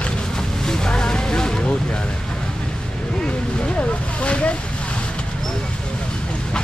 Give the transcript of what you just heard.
这个好食咧。